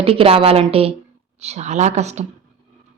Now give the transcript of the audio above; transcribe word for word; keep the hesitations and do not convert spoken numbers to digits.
బయటికి రావాలంటే చాలా కష్టం.